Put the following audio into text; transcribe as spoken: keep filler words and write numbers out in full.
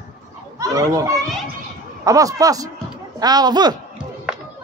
Bravo. Ha, bas, bas. Əla, vur.